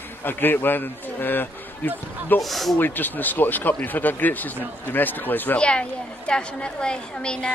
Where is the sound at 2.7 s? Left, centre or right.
Left.